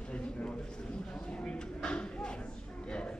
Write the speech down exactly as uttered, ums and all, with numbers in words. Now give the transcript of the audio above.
Hey, do you know what this is? Yeah.